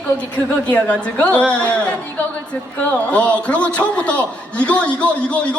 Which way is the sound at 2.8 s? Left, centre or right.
Centre.